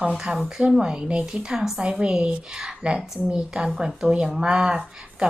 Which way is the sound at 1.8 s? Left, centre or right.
Right.